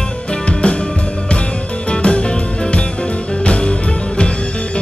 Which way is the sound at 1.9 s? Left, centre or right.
Left.